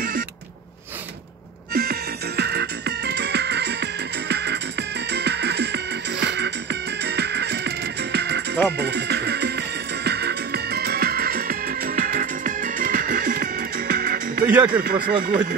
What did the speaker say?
Камбалу хочу. Это якорь прошлогодний.